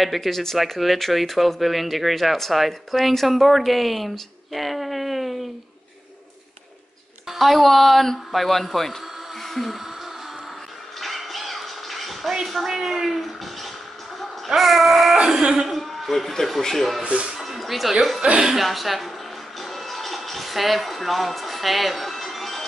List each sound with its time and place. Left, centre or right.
0.0 s speech: centre
7.2 s speech: centre
9.4 s music: centre
11.0 s music: centre
12.6 s a man's voice: centre
17.4 s music: centre
18.2 s speech: right
18.6 s speech: centre
19.6 s music: centre